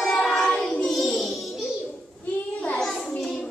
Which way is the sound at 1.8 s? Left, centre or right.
Left.